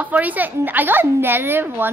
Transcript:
47. I got -1.